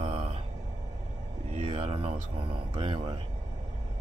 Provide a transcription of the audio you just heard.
Yeah, I don't know what's going on. But anyway.